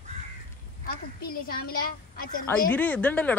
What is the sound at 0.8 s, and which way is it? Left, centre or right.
A woman's voice, left.